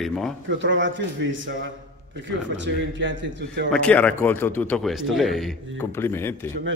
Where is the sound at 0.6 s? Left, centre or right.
Right.